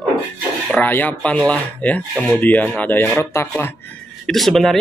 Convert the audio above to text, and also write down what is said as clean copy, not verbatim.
rayapan lah ya, kemudian ada yang retak lah. Itu sebenarnya.